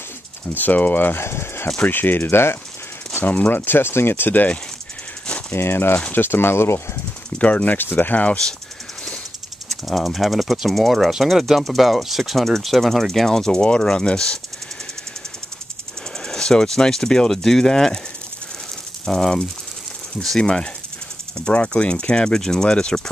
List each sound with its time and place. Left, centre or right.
0.6 s speech: left
1.2 s speech: left
1.8 s speech: left
3.3 s speech: left
5.5 s speech: left
7.3 s speech: left
9.7 s speech: centre
16.3 s speech: centre
19.0 s speech: centre